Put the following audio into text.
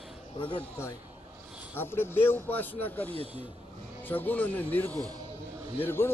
પ્રગટ થાય. આપણે બે ઉપાસના કરીએ છીએ, સગુણ અને નિર્ગુણ. નિર્ગુણ.